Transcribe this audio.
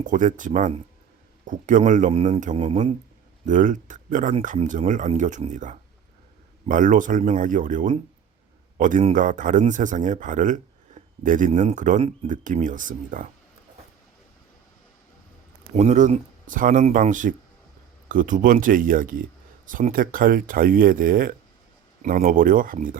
고됐지만 국경을 넘는 경험은 늘 특별한 감정을 안겨줍니다. 말로 설명하기 어려운 어딘가 다른 세상에 발을 내딛는 그런 느낌이었습니다. 오늘은 사는 방식 그 두 번째 이야기, 선택할 자유에 대해 나눠보려 합니다.